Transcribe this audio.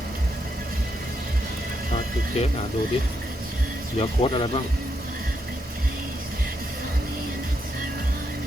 Ticket อ่ะดูดิ เดี๋ยวโค้ดอะไรบ้าง